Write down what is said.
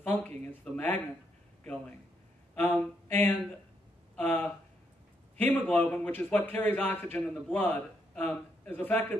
Thunking, it's the magnet going. And hemoglobin, which is what carries oxygen in the blood, is affected